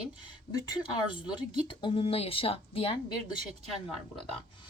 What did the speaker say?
Bütün arzuları git onunla yaşa diyen bir dış etken var burada.